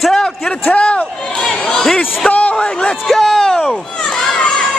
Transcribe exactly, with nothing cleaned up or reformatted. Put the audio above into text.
Tilt, get a tilt. He's stalling, let's go.